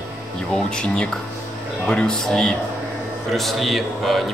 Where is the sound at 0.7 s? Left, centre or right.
Centre.